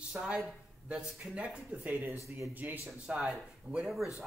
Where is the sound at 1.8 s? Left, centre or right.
Right.